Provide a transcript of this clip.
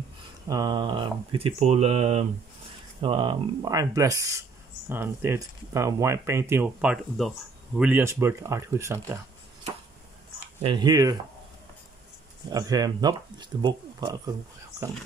Beautiful. I'm blessed. And it's my painting of part of the Williamsburg Art History Center. And here, okay, nope, it's the book.